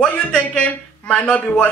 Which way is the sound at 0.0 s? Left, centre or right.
Centre.